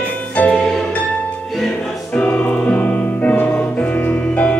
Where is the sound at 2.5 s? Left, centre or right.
Left.